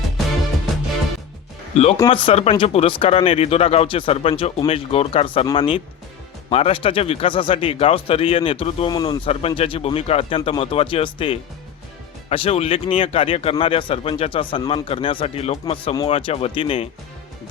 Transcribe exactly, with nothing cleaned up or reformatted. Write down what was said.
लोकमत सरपंच पुरस्काराने रिधोरा गावचे सरपंच उमेश गोरकार सन्मानित. महाराष्ट्राच्या विकासासाठी गावस्तरीय नेतृत्व म्हणून सरपंचाची भूमिका अत्यंत महत्त्वाची असते. असे उल्लेखनीय कार्य करणाऱ्या सरपंचाचा सन्मान करण्यासाठी लोकमत समूहाच्या वतीने.